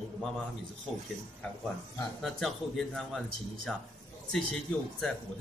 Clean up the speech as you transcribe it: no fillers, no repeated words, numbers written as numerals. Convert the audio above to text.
我妈妈他们也是后天瘫痪，那这样后天瘫痪的情形下，这些又在我的。